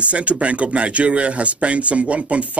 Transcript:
Central Bank of Nigeria has spent some 1.5